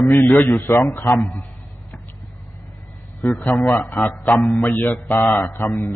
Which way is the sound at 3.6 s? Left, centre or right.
Centre.